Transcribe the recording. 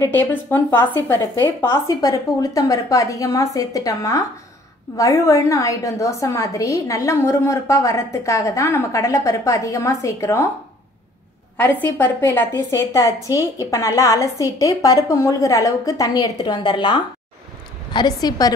2 table spoon பாசிப்பருப்பு. பாசிப்பருப்பு உளுத்தம்பருப்பு அதிகமாக சேர்த்துட்டோமா வழுவழுன்னு ஆகிடும் தோசை மாதிரி. நல்லா முறுமுறுப்பாக வர்றதுக்காக தான் நம்ம கடலைப்பருப்பு அதிகமாக சேர்க்குறோம். அரிசி பருப்பு எல்லாத்தையும் சேர்த்தாச்சு. இப்போ நல்லா அலசிட்டு பருப்பு மூழ்கிற அளவுக்கு தண்ணி எடுத்துகிட்டு வந்துடலாம். அரிசி பருப்பு.